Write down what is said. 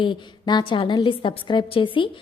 నా ఛానల్ని సబ్స్క్రైబ్ చేసి.